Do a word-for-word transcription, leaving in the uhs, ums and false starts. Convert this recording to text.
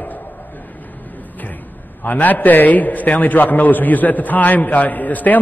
Okay. On that day, Stanley Druckenmiller was, he was at the time, uh, Stanley